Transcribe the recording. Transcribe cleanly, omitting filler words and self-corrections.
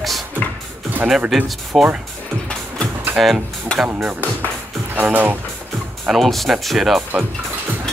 I never did this before, and I'm kind of nervous. I don't know, I don't want to snap shit up, but.